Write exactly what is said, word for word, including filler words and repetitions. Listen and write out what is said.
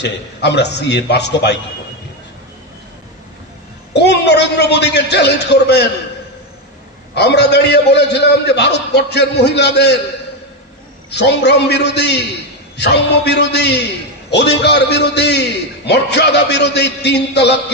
আমরা সিএ বাস্তবায়িত করে দিয়েছি। কোন নরেন্দ্র মোদীকে চ্যালেঞ্জ করবেন? আমরা দাঁড়িয়ে বলেছিলাম যে ভারতবর্ষের মহিলাদের সম্ভ্রম বিরোধী, সাম্য বিরোধী, অধিকার বিরোধী, মর্যাদা বিরোধী তিন তালাক।